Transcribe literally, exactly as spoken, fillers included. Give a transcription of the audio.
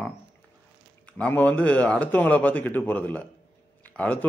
நம்ம வந்து அடுத்தவங்களை பார்த்து கெட்டு போகிறதில்ல. அடுத்த.